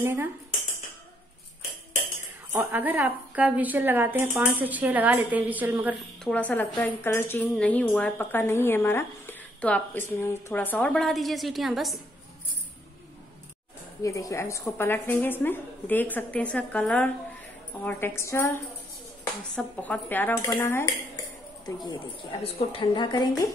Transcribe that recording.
का। और अगर आपका विसल लगाते हैं 5 से 6 लगा लेते हैं विसल, मगर थोड़ा सा लगता है कि कलर चेंज नहीं हुआ है, पका नहीं है हमारा, तो आप इसमें थोड़ा सा और बढ़ा दीजिए सीटियाँ बस। ये देखिए अब इसको पलट लेंगे। इसमें देख सकते हैं इसका कलर और टेक्सचर और सब बहुत प्यारा बना है। तो ये देखिए अब इसको ठंडा करेंगे।